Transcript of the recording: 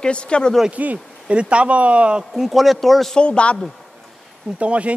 Esse quebrador aqui, ele tava com um coletor soldado. Então a gente